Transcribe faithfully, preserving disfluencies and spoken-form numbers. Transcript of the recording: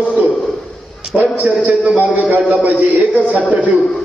पण चर्चेचा मार्ग काढला पाहिजे. एकच हट्ट ठेवून.